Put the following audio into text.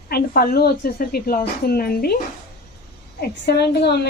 And పళ్ళు వచ్చేసరికి ఇట్లా వస్తుందండి. ఎక్సలెంట్గా ఉన్నాయి.